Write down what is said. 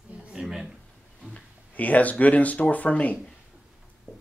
Amen. He has good in store for me.